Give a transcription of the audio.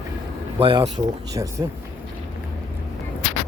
Bayağı soğuk içerisi.